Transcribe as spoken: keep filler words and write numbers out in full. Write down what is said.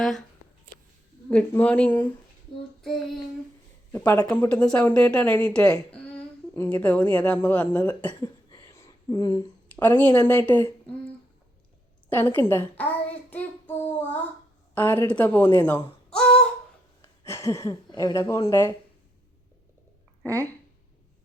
Good morning. പടക്കം പൊട്ടുന്ന sound കേട്ടാണ് എണീറ്റേ? എനിക്ക് തോന്നി അതാ അമ്മ വന്നത്. ഉം. ഉറങ്ങി നന്നായിട്ട്? തണുക്കുണ്ടാ? ആരുടെ അടുത്താ പോകുന്നേന്നോ? എവിടെ പോണ്ടേ? ഏ?